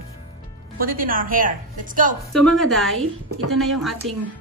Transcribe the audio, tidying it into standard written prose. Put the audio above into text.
Put it in our hair. Let's go! So mga day, ito na yung ating